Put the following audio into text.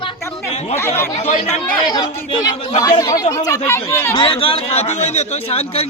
અત્યારે પાછો સામો થઈ ગયો. બે ગાળ ખાધી હોય ને તો શાંત કરી.